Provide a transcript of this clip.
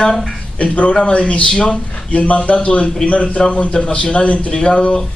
El programa de misión y el mandato del primer tramo internacional entregado.